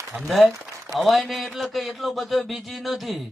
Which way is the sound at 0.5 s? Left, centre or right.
Right.